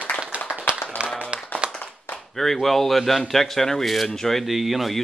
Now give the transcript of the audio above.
Very well done, Tech Center. We enjoyed the, you know,